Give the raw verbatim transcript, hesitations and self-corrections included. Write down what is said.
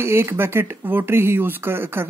एक bucket water ही use कर, कर।